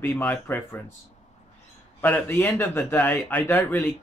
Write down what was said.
Be my preference. But at the end of the day, I don't really